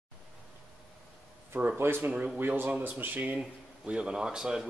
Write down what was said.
For replacement wheels on this machine, we have an oxide